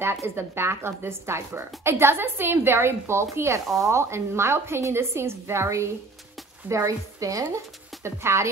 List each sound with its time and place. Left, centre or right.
0.2 s a woman's voice: right
6.7 s a woman's voice: right
8.0 s a woman's voice: right